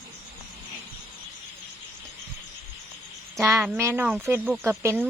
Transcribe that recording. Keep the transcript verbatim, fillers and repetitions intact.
จ้าแม่น้องเฟซบุ๊กก็เป็น